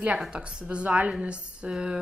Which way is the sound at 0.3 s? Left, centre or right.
Right.